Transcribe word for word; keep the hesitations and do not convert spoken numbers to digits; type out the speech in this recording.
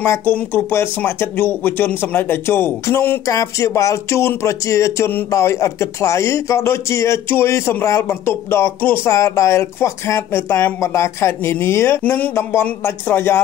មាគមគ្រូពេទ្យស្ម័គ្រចិត្តយុវជនសម្ដេចតេជោក្នុងការព្យាបាលជូនប្រជាជនដោយឥតគិតថ្លៃ ក៏ដូចជាជួយសម្រាលបន្ទុកដល់គ្រួសារដែលខ្វះខាតនៅតាមបណ្ដាខេត្តនានា និងតំបន់ដាច់ស្រយាល។